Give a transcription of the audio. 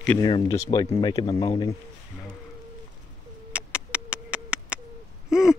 You can hear him just like making the moaning. No.